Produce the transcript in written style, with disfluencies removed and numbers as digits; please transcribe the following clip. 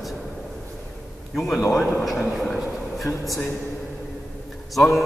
Junge Leute, wahrscheinlich vielleicht 14, sollen